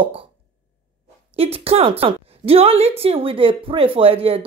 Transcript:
It can't. The only thing we dey pray for Eddie.